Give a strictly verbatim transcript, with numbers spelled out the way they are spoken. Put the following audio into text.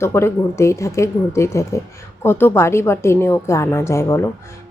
করে ঘুরতেই থাকে, ঘুরতেই থাকে। কতবারই বা টেনে ওকে আনা যায় বলো?